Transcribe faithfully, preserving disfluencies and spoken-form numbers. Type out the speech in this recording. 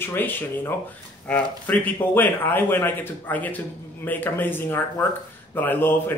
Situation, you know, uh, three people win. I win. I get to I get to make amazing artwork that I love and.